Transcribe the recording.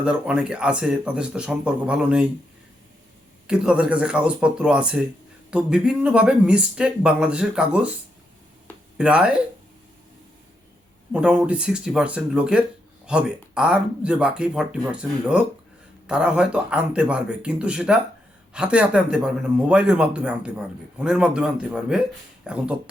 অনেকে আছে, তাদের সাথে সম্পর্ক ভালো নেই, কিন্তু তাদের কাছে কাগজপত্র আছে। তো বিভিন্নভাবে মিস্টেক বাংলাদেশের কাগজ প্রায় মোটামুটি 60% লোকের হবে। আর যে বাকি 40% লোক তারা হয়তো আনতে পারবে, কিন্তু সেটা হাতে হাতে আনতে পারবে না, মোবাইলের মাধ্যমে আনতে পারবে, ফোনের মাধ্যমে আনতে পারবে। এখন।